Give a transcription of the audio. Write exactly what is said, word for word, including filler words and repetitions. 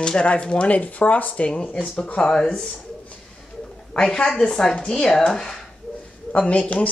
That I've wanted frosting is because I had this idea of making